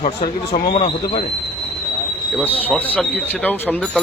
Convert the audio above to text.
Short সার্কিটের সম্ভাবনা হতে পারে। এবার শর্ট সার্কিট সেটাও সন্দেহ।